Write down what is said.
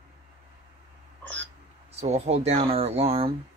So we'll hold down our alarm.